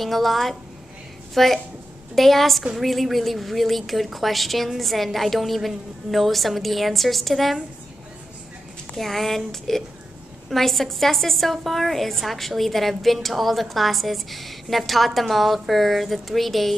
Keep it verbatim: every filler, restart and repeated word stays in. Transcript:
A lot, but they ask really, really, really good questions, and I don't even know some of the answers to them. Yeah, and it, my successes so far is actually that I've been to all the classes and I've taught them all for the three days.